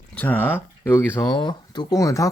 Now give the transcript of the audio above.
자, 여기서 뚜껑을.